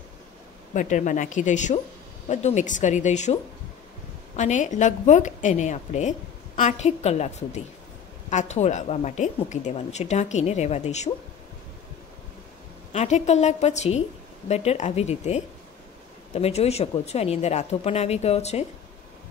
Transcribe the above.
બટરમાં નાખી દઈશું, બધું મિક્સ કરી દઈશું અને લગભગ એને આપણે 8એક કલાક સુધી આથો લાવવા માટે મૂકી દેવાનું છે. ઢાંકીને રહેવા દઈશું. 8એક કલાક પછી બેટર આવી રીતે તમે જોઈ શકો છો, એની અંદર આથો પણ આવી ગયો છે.